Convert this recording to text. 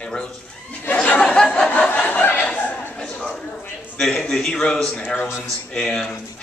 Heroes? The heroes and the heroines, and